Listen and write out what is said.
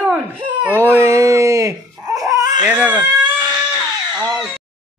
ओए, ये देखो।